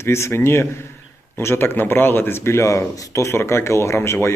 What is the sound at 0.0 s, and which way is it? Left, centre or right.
A man's voice, left.